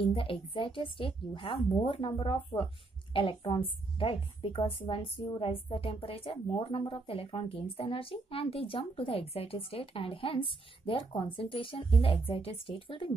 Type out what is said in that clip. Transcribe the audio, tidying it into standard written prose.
In the excited state you have more number of electrons, right? Because once you raise the temperature, more number of the electron gains the energy and they jump to the excited state, and hence their concentration in the excited state will be